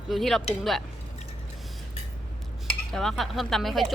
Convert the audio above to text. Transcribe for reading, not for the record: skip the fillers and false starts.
ดูที่เราปรุงด้วย แต่ว่าส้มตำไม่ค่อย